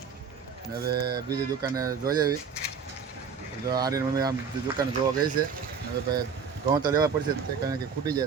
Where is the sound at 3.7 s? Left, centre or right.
Centre.